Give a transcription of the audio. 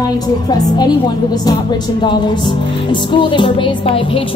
To oppress anyone who was not rich in dollars. In school, they were raised by a patriarch.